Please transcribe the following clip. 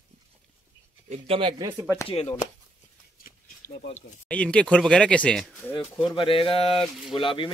एकदम एग्रेसिव बच्चे हैं दोनों। भाई इनके खुर वगैरह कैसे हैं? खुर भरेगा गुलाबी में।